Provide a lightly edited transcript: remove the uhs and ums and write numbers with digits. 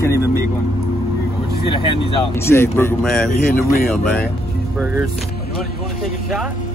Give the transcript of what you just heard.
Can't even make one. Here you go. We're just gonna hand these out. Cheeseburger, man, hitting the rim, man. Cheeseburgers. You want to take a shot?